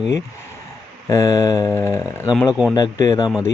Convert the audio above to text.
നമ്മളെ കോണ്ടാക്ട് ചെയ്താൽ മതി.